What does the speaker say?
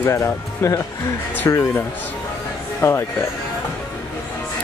That up. It's really nice. I like that.